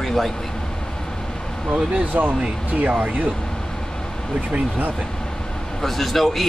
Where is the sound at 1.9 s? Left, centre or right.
Right.